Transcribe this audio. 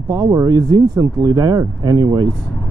Power is instantly there anyways.